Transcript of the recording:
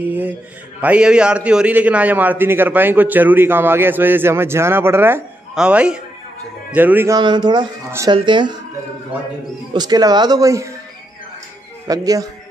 भाई अभी आरती हो रही है, लेकिन आज हम आरती नहीं कर पाएंगे, कुछ जरूरी काम आ गया, इस वजह से हमें जाना पड़ रहा है। हाँ भाई जरूरी काम है ना, थोड़ा चलते हैं। उसके लगा दो, कोई लग गया।